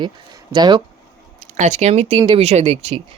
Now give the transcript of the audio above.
যাই হোক, আজকে আমি তিনটে বিষয় দেখছি।